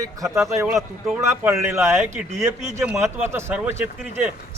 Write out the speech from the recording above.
खताचा एवढा तुटवडा पडलेला आहे की DAP जे महत्त्वाचं सर्व शेतकरी जे.